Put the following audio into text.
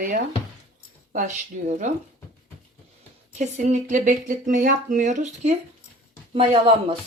Başlıyorum. Kesinlikle bekletme yapmıyoruz ki mayalanmasın.